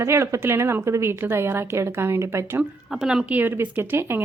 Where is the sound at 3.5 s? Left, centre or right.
Right.